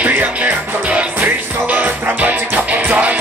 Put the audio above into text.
Пьяный антураж, и снова трамвайчик.